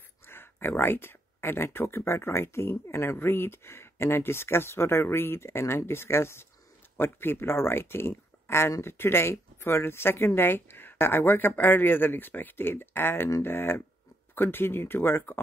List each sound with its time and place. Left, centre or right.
0.3 s speech: left